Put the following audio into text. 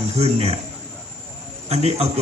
ขึ้นเนี่ย อันนี้เอาตัว